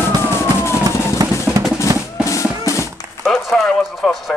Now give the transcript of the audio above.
Oops, sorry, I wasn't supposed to say.